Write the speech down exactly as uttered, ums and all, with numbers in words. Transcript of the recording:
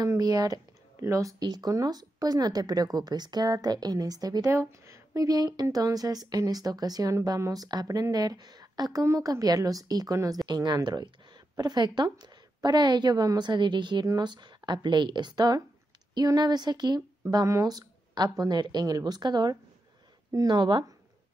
Cambiar los iconos? Pues no te preocupes, quédate en este video. Muy bien, entonces en esta ocasión vamos a aprender a cómo cambiar los iconos en Android. Perfecto. Para ello vamos a dirigirnos a Play Store y una vez aquí vamos a poner en el buscador Nova.